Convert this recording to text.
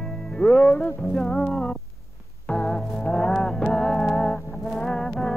Roll a stone.